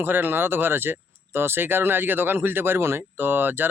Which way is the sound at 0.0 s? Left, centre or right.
Right.